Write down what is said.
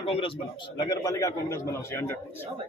કોંગ્રેસ બનાવશે, નગરપાલિકા કોંગ્રેસ બનાવશે, 100%.